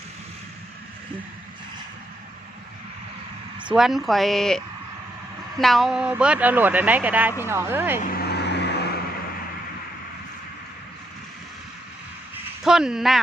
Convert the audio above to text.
สวนข่อย เน่าเบิดเอาโหลดอันใดก็ได้พี่น้องเอ้ย ทนน้